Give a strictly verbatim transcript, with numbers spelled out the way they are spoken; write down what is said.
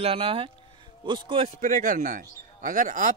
लाना है, उसको स्प्रे करना है। अगर आप।